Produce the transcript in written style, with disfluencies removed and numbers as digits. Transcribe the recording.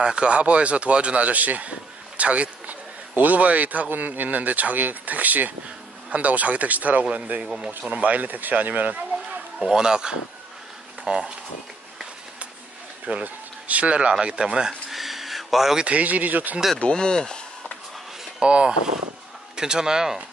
그 하버에서 도와준 아저씨 자기 오토바이 타고 있는데 자기 택시 한다고 자기 택시 타라고 그랬는데, 이거 뭐 저는 마일리 택시 아니면은 워낙 별로 신뢰를 안 하기 때문에. 와, 여기 데이지 리조트인데 너무 괜찮아요.